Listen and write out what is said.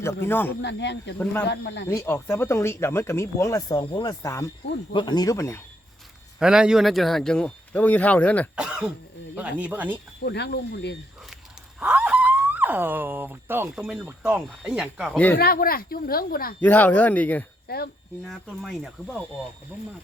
ดอกพี่น้อง จุ่มนั่นแห้งจน เพิ่นว่า ย้อนมาแล้ว ลิออกซะบ่ต้องลิดอกมันก็มีพวงละสองพวงละสาม พุ่น เบิ่งอันนี้รู้ป่ะเนี่ย อันนั้นอยู่นะจนหาจังแล้วมึงอยู่เท่าเถินน่ะ เบิ่งอันนี้เบิ่งอันนี้ พุ่นทางลุมพุ่นเด่น อ้าวบักต้องต้องเป็นบักต้องไอ้หยังก็ นี่ พุ่นนะพุ่นนะจุ่มเถิงพุ่นนะ อยู่เท่าเถินอีกไง เติม นี่นะต้นไม้เนี่ยคือบ่เอาออกก็บ่มาก